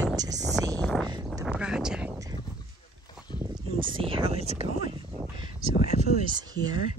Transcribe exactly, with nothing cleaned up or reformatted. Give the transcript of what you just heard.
To see the project and see how it's going. So Evo is here.